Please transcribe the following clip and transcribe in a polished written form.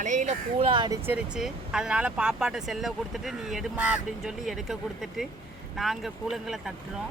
மழையில் கூலம் அடிச்சிருச்சு. அதனால் பாப்பாட்ட செல்லை கொடுத்துட்டு நீ எடுமா அப்படின்னு சொல்லி எடுக்க கொடுத்துட்டு நாங்கள் கூலங்களை தட்டுறோம்.